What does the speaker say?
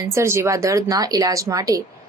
Cancer જેવા દર્દના ઇલાજ માટે.